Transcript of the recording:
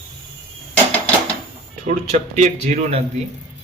થોડું ચપટી એક જીરું નાખી દઈએ.